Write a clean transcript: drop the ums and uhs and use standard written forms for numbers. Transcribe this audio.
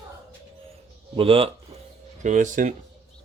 Bu da kümesin.